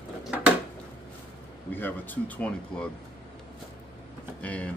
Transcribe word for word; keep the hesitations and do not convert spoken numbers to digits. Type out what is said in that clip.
We have a two twenty plug, and